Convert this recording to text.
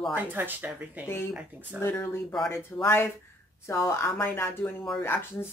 Life. They touched everything. They I think so. Literally brought it to life. So I might not do any more reactions.